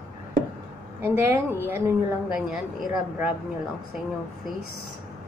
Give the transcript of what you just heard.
And then, i-ano nyo lang ganyan, i-rub-rub nyo lang sa inyong face.